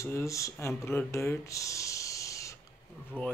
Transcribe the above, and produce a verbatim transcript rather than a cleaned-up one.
This is Emperor Dates Royal.